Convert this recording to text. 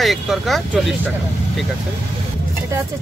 এক তরকা 40 টাকা, ঠিক আছে। এটা হচ্ছে।